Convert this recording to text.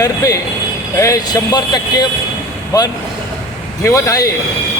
तर्फे 100% बंद ठेवत आहे.